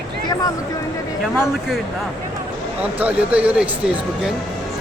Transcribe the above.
Kemallı köyünde bir Kemallı köyünde ha. Antalya'da Yörex'teyiz bugün.